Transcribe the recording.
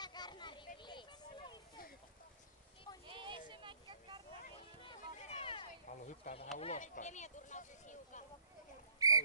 Pallo hyppää vähän ulospäin. Kemiaturnauksessa hiukan.